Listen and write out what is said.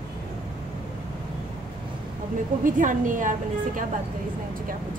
अब मेरे को भी ध्यान नहीं है यार, मैंने इससे क्या बात करी, इसने मुझे क्या पूछा।